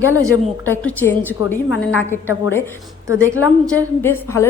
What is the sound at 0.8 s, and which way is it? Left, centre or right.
A woman's voice, centre.